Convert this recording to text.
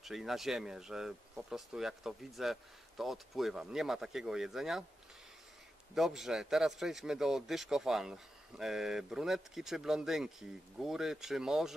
Czyli na ziemię, że po prostu jak to widzę, to odpływam. Nie ma takiego jedzenia. Dobrze, teraz przejdźmy do Dyszkofan. Brunetki czy blondynki, góry czy morze?